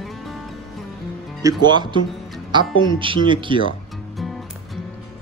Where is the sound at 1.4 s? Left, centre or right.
Centre.